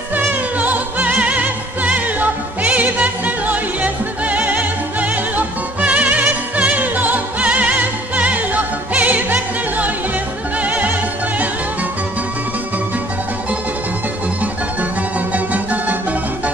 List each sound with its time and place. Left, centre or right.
0.1 s music: right
10.6 s opera: right
14.4 s music: right